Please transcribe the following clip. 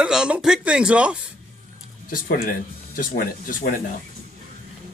Don't pick things off. Just put it in. Just win it. Just win it now.